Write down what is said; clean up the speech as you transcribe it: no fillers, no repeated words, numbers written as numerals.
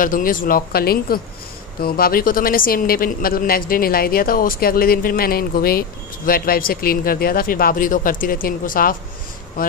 कर दूँगी उस व्लॉग का लिंक। तो बाबरी को तो मैंने सेम डे पे मतलब नेक्स्ट डे नहलाई दिया था और उसके अगले दिन फिर मैंने इनको भी वेट वाइप से क्लीन कर दिया था। फिर बाबरी तो करती रहती है इनको साफ़। और।